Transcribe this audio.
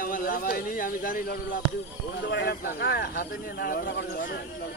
আমার লাভ হয়নি, আমি জানি লড় লাভ। হাতে নিয়ে নাড়াচাড়া করে।